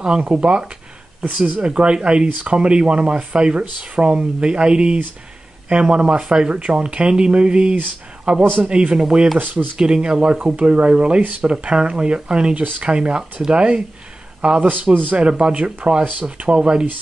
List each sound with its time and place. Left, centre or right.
0.2 s speech: right
1.2 s speech: right
1.6 s speech: right
2.2 s speech: right
2.5 s speech: right
6.5 s speech: right
9.4 s speech: right
9.8 s speech: right
12.5 s speech: right
12.8 s speech: right